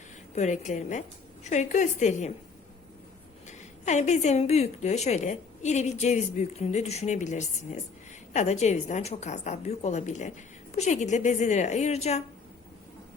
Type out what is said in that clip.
Böreklerimi şöyle göstereyim. Yani bezemin büyüklüğü şöyle iri bir ceviz büyüklüğünde düşünebilirsiniz. Ya da cevizden çok az daha büyük olabilir. Bu şekilde bezelere ayıracağım.